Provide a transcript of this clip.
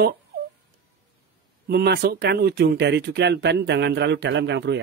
Memasukkan ujung dari cukilan ban jangan terlalu dalam Kang Bro ya.